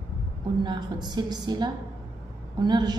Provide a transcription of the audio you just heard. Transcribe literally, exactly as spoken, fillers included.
وناخد سلسلة ونرجع.